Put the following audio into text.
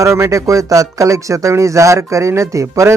માટે કોઈ તાત્કાલિક ચેતવણી જાહેર કરી નથી, પરંતુ